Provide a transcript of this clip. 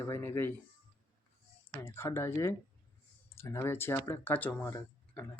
ભાઈને ગઈ. અહીંયા ખાડા છે અને હવે છે આપણે કાચો માર્ગ. અને.